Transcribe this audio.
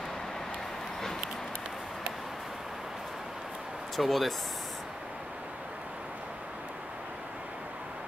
眺望です。